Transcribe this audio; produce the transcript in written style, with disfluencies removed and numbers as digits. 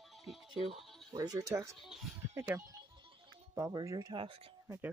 Pikachu, where's your task? Right there. Bob, where's your task? Right there.